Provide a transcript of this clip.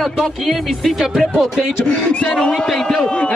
Toque em MC que é prepotente. Cê não entendeu?